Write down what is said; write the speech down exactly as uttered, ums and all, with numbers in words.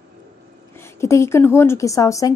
Kita ki kun hon ki saw seng.